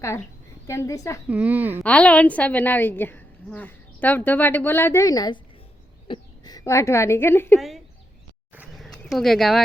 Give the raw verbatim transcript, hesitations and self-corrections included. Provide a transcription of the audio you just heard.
કેમ દિશા? હમ. હાલો, હંસાબેન આવી ગયા. ધબ ધબાટી બોલાવી દેવી ને આજ વાટવાની કે નહીં? ફૂગે ગા.